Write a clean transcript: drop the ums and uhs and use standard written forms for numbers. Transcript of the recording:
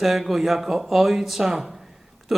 Jako Ojca,